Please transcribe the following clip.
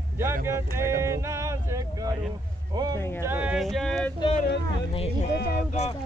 जगते नाश करो। ओम जय जय सरस्वती।